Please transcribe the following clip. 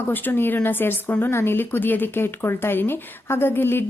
ಆಗೋಷ್ಟು ನೀರನ್ನ ಸೇರಿಸ್ಕೊಂಡು ನಾನಿಲ್ಲಿ ಕುದಿಯೋದಕ್ಕೆ ಇಟ್ಕೊಳ್ತಾ ಇದ್ದೀನಿ. ಹಾಗಾಗಿ ಲಿಡ್.